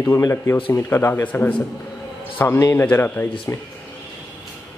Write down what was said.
दूर में लगती है वो सीमेंट का दाग ऐसा कर सामने नज़र आता है जिसमें।